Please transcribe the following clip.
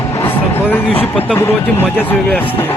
संक्रांती दिवशी पतंग उडवायची मजाच वेगळी असते.